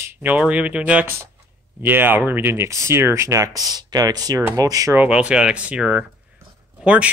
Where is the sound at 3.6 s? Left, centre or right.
Right.